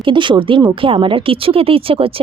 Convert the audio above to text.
কিন্তু সর্দির মুখে আমার আর কিচ্ছু খেতে ইচ্ছে করছে।